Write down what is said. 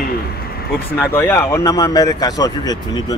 Hopeson Adorye a ɔnam America sɛ ɔhwehwɛ Twene.